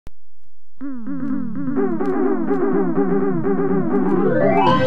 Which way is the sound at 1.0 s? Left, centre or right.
Centre.